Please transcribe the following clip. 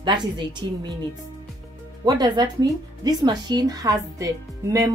That is 18 minutes. What does that mean? This machine has the